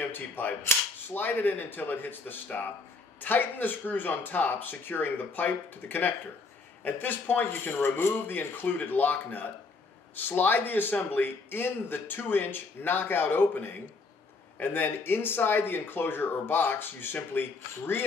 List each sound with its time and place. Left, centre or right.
0.1 s a man's voice: left